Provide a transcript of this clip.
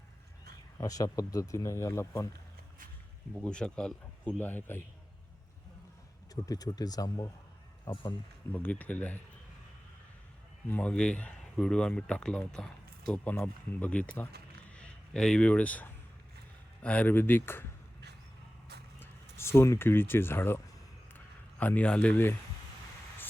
अशा पद्धतीने याला पण बघू शकाल, फुलं आहे काही छोटे छोटे जांभळ आपण बघितलेले आहे. मागे व्हिडिओ आम्ही टाकला होता, तो पण आपण बघितला. याही वेळेस आयुर्वेदिक सोनकिळीचे झाडं आणि आलेले.